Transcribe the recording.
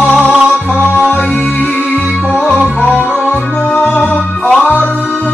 赤い心のある。